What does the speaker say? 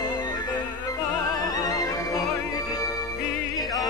Freudig wie.